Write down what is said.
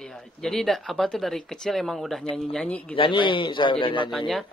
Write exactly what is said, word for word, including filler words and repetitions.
Iya. Jadi da, Abah tuh dari kecil emang udah nyanyi-nyanyi gitu ya, Pak, ya? Nyanyi, saya udah Jadi nyanyi. Makanya.